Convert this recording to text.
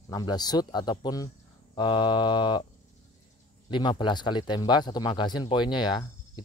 16 shoot ataupun 15 kali tembak satu magasin poinnya ya.